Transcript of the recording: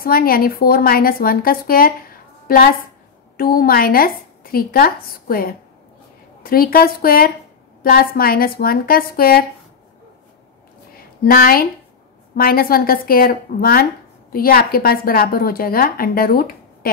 1 यानी 4 माइनस 1 का square plus 2 minus 3 का स्क्वायर, 3 का square plus minus 1 का स्क्वायर, 9 माइनस 1 का स्क्वायर 1, तो ये आपके पास बराबर हो जाएगा अंडर रूट।